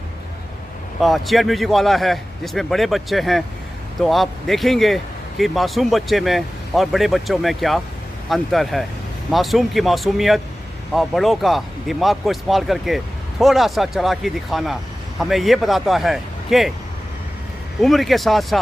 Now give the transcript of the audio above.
Chair music वाला है जिसमें बड़े बच्चे हैं। तो आप देखेंगे कि मासूम बच्चे में और बड़े बच्चों में क्या अंतर है। मासूम की मासूमियत और बड़ों का दिमाग को इस्तेमाल करके थोड़ा सा चालाकी दिखाना हमें ये बताता है कि उम्र के साथ साथ।